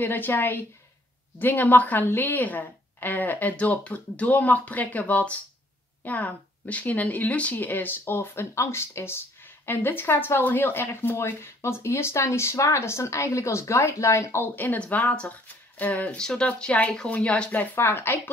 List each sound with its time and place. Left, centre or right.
0.0 s a woman's voice: left
14.4 s a woman's voice: left
17.7 s a woman's voice: left